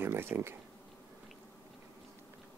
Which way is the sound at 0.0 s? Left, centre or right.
Right.